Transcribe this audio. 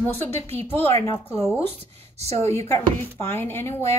Most of the people are now closed, so you can't really find anywhere.